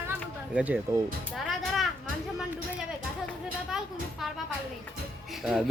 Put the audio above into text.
ঠিক আছে? তো দাঁড়া দাঁড়া, মান সম্মান ডুবে যাবে, গাছে উঠে পাল কোনো পারবা পারলে।